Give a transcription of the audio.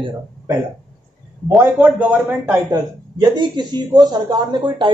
जरा। पहला, boycott government titles. यदि किसी को सरकार ने कोई टाइटल